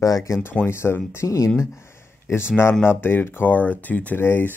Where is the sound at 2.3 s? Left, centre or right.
Left.